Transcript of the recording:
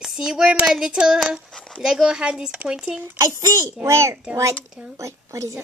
See where my little Lego hand is pointing? I see. Down, where? Down, what? Down. What? What is it?